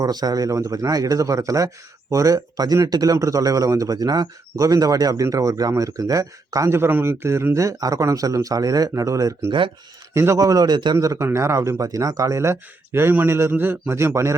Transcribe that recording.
போகிற சாலையில் வந்து பார்த்திங்கன்னா இடதுபுறத்தில் ஒரு 18 கிலோமீட்டர் தொலைவில் வந்து பார்த்திங்கன்னா கோவிந்தவாடி அப்படின்ற ஒரு கிராமம் இருக்குங்க. காஞ்சிபுரத்திலிருந்து அரக்கோணம் செல்லும் சாலையில் நடுவில் இருக்குங்க. இந்த கோவிலோடைய திறந்திருக்கும் நேரம் அப்படின்னு பார்த்தீங்கன்னா காலையில் 7 மணிலேருந்து மதியம் 12.